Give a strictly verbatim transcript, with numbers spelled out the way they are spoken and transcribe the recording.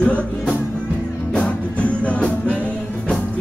Trucking, got the doodah man.